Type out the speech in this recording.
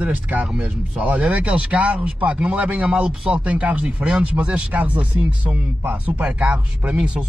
Este carro mesmo, pessoal. Olha, é daqueles carros, pá, que não me levem a mal o pessoal que tem carros diferentes, mas estes carros assim que são, pá, super carros, para mim são.